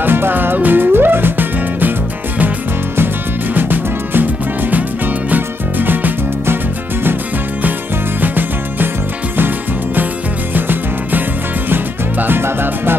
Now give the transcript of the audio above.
Ba. Ba ba ba ba.